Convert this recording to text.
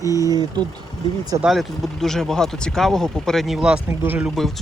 І тут дивіться далі, тут буде дуже багато цікавого. Попередній власник дуже любив цю.